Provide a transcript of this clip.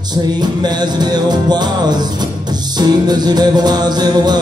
Same as it ever was. Same as it ever was, ever was.